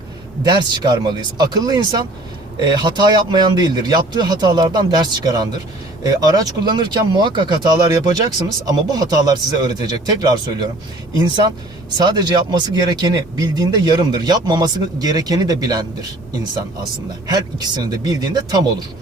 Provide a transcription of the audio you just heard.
Ders çıkarmalıyız. Akıllı insan hata yapmayan değildir. Yaptığı hatalardan ders çıkarandır. Araç kullanırken muhakkak hatalar yapacaksınız ama bu hatalar size öğretecek. Tekrar söylüyorum. İnsan sadece yapması gerekeni bildiğinde yarımdır. Yapmaması gerekeni de bilendir insan aslında. Her ikisini de bildiğinde tam olur.